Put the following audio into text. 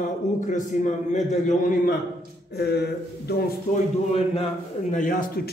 Ukrasima, medaljonima, da on stoji dole na jastuče.